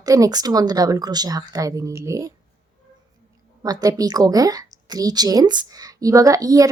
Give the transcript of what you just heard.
ಮತ್ತು ನೆಕ್ಸ್ಟ್ ಒಂದು double crochet ಹಾಕ್ತಾ ಇದ್ದೀನಿ ಇಲ್ಲಿ. ಮತ್ತು ಪೀಕೋಗೆ 3 ಚೈನ್ಸ್. ಇವಾಗ ಈ ಎರಡು.